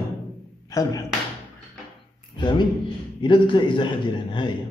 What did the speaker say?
بحال بحال، فاهمين؟ الا درت لها الازاحه ديالها هنا، ها هي.